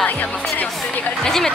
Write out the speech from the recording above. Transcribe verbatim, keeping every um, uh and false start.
初めて。